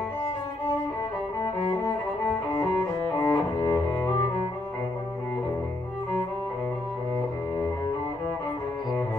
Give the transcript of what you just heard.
(no speech)